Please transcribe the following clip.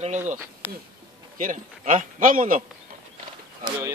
Los dos. ¿Quieren? Ah, vámonos.